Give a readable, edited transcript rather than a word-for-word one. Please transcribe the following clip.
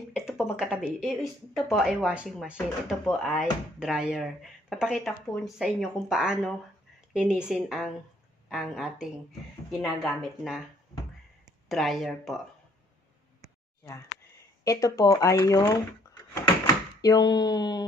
Ito po magkatabi. Ito po ay washing machine. Ito po ay dryer. Papakita ko po sa inyo kung paano linisin ang ating ginagamit na dryer po. Yeah. Ito po ay yung